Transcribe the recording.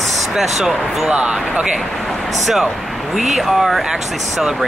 Special vlog. Okay, so we are actually celebrating.